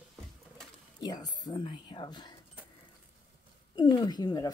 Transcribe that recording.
Yes, and I have new humidifier.